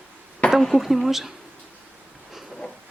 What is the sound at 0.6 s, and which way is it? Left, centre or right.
Speech, centre.